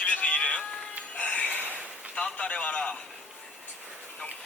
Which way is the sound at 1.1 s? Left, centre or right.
Left.